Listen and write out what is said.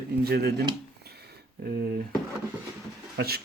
İnceledim. Açık.